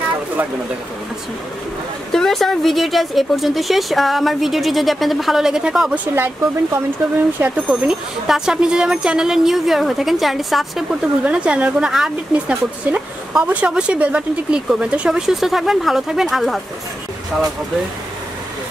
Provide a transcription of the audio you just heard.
তো লাগবে না, দেখাতে হবে। আচ্ছা, তো ভিউয়ার্স, আমার ভিডিওটা আজ এ পর্যন্ত শেষ। আমার ভিডিওটি যদি আপনাদের ভালো লেগে থাকে অবশ্যই লাইক করবেন, কমেন্ট করবেন এবং শেয়ার তো করবেনই। তাছাড়া আপনি যদি আমার চ্যানেলের নিউ ভিউয়ার হয়ে থাকেন, চ্যানেলটি সাবস্ক্রাইব করতে ভুলবেন না। চ্যানেলের কোনো আপডেট মিস না করতে চাইলে অবশ্যই অবশ্যই বেল বাটনটি ক্লিক করবেন। তো সবাই সুস্থ থাকবেন, ভালো থাকবেন, আল্লাহ হাফেজ। কালার হবে।